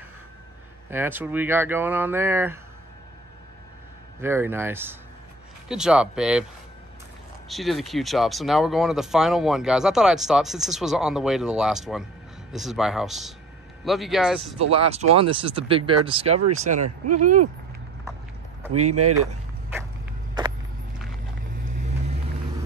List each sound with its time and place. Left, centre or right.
0.8 s speech: centre
4.2 s speech: centre
7.4 s speech: centre
14.7 s speech: centre
18.7 s speech: right